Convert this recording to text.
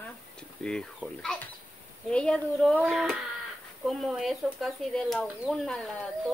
Híjole. Ella duró como eso casi de la 1 a las 2.